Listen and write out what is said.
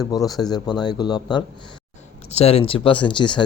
বড় সাইজের পোনা, এগুলো আপনার 4 ইঞ্চি 5 ইঞ্চি সাইজ।